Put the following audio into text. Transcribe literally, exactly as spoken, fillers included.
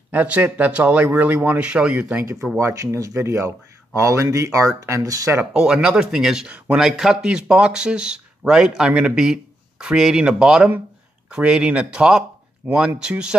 That's it. That's all I really want to show you. Thank you for watching this video. All in the art and the setup. Oh, another thing is when I cut these boxes, right, I'm gonna be creating a bottom, creating a top, one, two